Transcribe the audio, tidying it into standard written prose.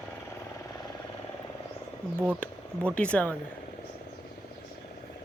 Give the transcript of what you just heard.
बोटीचा आवाज आहे.